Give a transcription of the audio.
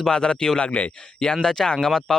बाजारात येऊ लागले आहे. यंदाच्या हंगामात.